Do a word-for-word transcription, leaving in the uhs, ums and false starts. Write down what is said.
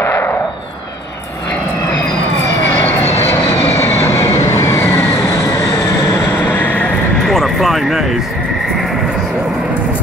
What a plane that is.